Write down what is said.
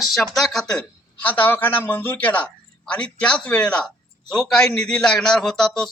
शब्दाखातर हा दवाखाना मंजूर केला आणि त्याच वेळेला जो काही निधी लागणार होता तो.